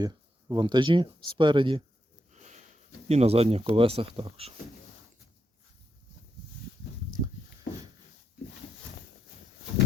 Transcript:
Вантажі спереді і на задніх колесах також.